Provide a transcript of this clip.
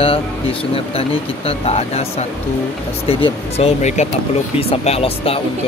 Di Sungai Petani kita tak ada satu stadium. So mereka tak perlu pergi sampai Alor Setar untuk